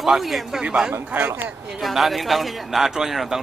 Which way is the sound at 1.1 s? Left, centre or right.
Right.